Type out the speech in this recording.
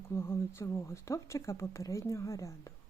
Лицьового стовпчика попереднього ряду.